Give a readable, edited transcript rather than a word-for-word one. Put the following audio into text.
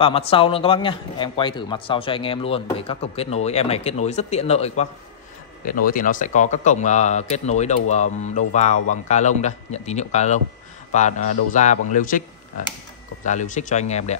Và mặt sau luôn các bác nhá. Em quay thử mặt sau cho anh em luôn về các cổng kết nối. Em này kết nối rất tiện lợi các bác. Kết nối thì nó sẽ có các cổng kết nối đầu vào bằng ca lông đây, nhận tín hiệu ca lông, và đầu ra bằng lưu trích. Đấy, cổng ra lưu trích cho anh em đấy.